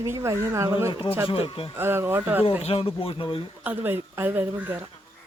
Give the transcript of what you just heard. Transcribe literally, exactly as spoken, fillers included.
എനിക്ക് വയ്യ നടന്ന് ചത്ത്. അതാ ഓട്ടോ. ഓട്ടോറിക്ഷ കൊണ്ട് പോയിട്ടുണ്ടോ? അത് വരും, അത് വരുമ്പം കയറാം.